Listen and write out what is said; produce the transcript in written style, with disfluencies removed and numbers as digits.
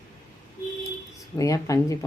சுவையாக பஞ்சு.